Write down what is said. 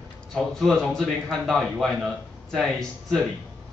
除了从这边看到以外呢，在这里。